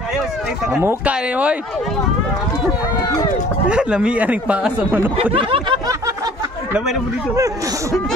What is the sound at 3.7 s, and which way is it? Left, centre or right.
Speech, centre.